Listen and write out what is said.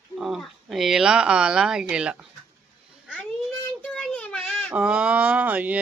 ఇలా అలా ఇలా.